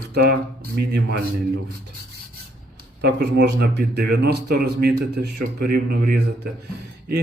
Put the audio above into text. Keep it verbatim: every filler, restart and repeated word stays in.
Люфта, мінімальний люфт. Також можна під дев'яносто розмітити, щоб рівно врізати. І